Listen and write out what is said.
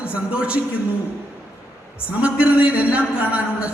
സന്തോഷിക്കുന്നു. സമഗ്രതയിലെല്ലാം കാണാനുള്ള.